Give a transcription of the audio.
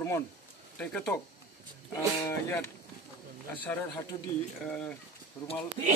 বৰ্মন, তেখেতক ইয়াত ছাৰৰ হাতদি ৰুমাল।